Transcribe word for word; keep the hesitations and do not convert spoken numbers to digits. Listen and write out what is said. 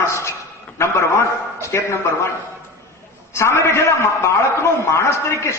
છે. Number one, step number one, સામે બેઠેલા બાળકનું માણસ તરીકે.